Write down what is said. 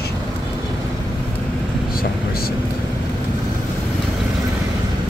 Somerset.